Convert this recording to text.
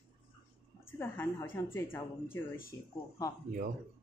这个寒好像最早我们就有写过哈。有。